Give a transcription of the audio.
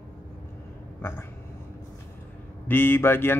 Nah, di bagian